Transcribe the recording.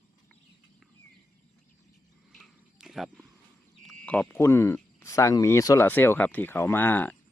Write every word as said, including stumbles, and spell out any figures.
ครับ ขอบคุณสร้างหมีโซลาร์เซลล์ครับที่เขามา